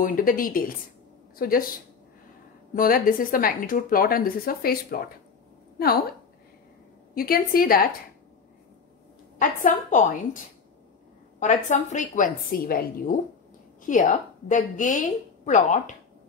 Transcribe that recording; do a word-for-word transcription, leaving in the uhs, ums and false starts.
Into the details. So just know that this is the magnitude plot and this is a phase plot. Now you can see that at some point or at some frequency value here, the gain plot